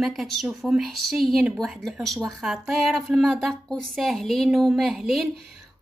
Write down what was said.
ما كتشوفوا محشيين بواحد الحشوه خطيرة في المذاق وساهلين وماهلين.